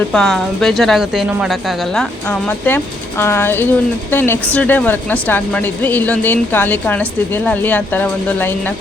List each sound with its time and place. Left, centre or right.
0.1 s a woman's voice: centre